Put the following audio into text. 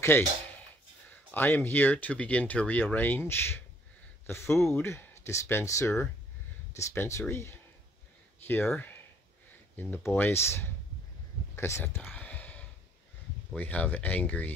Okay, I am here to begin to rearrange the food dispensary here in the boys' casetta. We have angry